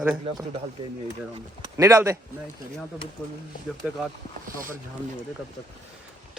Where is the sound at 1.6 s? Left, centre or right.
Centre.